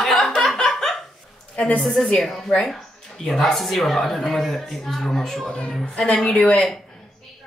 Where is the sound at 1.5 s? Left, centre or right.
Left.